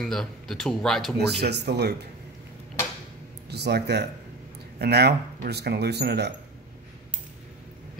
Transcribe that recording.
The tool right towards you. This sets the loop. Just like that. And now we're just going to loosen it up.